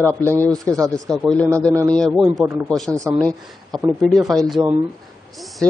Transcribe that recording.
आप लेंगे उसके साथ इसका कोई लेना देना नहीं है। वो इंपॉर्टेंट क्वेश्चन हमने अपनी PDF file जो हम।